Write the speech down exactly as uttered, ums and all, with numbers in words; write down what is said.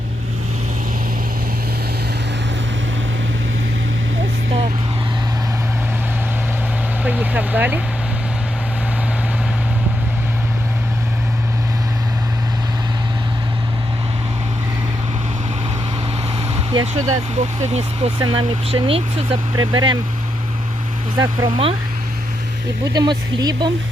Ось так. Поїхав далі. Якщо дасть Бог, сьогодні скосе нам і пшеницю, приберемо в закрома і будемо з хлібом.